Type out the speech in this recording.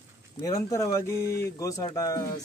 ನಿರಂತರವಾಗಿ ಗೋಸಾಟ.